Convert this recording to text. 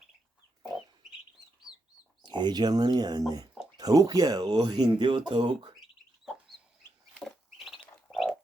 Heyecanlanıyor anne. Tavuk ya o hindi, o tavuk.